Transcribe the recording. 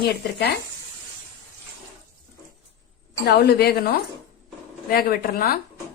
எடுத்திருக்கேன். இந்த அவலு வேகணும், வேக விட்டுறலாம்.